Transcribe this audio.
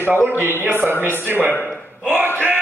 Технологии несовместимы. Окей!